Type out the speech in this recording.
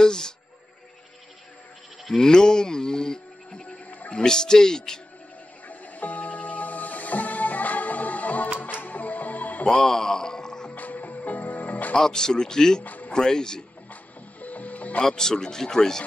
No mistake. Wow. Absolutely crazy. Absolutely crazy.